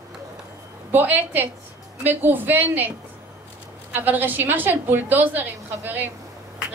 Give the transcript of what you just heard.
בועטת, מגוונת, אבל רשימה של בולדוזרים, חברים.